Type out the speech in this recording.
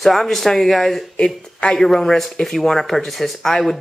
So I'm just telling you guys, it at your own risk if you want to purchase this. I would